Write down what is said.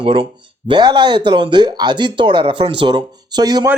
வரும். வேலாயத்தில் வந்து அஜித்தோட ரெஃபரன்ஸ் வரும். ஸோ இது மாதிரி.